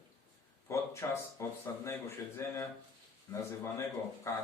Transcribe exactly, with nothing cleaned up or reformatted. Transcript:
Podczas ostatniego siedzenia, nazywanego.